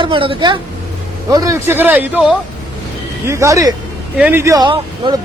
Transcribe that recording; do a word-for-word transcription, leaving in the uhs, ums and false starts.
ಮಾಡೋದಕ್ಕೆ. ನೋಡ್ರಿ ವೀಕ್ಷಕರೇ, ಇದು ಈ ಗಾಡಿ ಏನಿದೆಯೋ ನೋಡಿ.